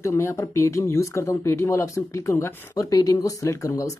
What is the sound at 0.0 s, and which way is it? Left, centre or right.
Speech, left.